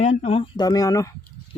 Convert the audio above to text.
Yan, oh, daming ano.